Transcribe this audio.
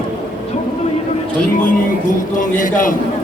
전군국동회장.